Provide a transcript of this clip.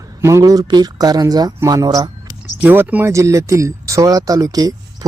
मंगरुळपीर, कारंजा, मानोरा. यवतमाळ जिल्ह्यातील 16 तालुके.